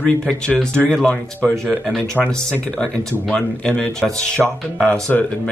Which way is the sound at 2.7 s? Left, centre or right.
Centre.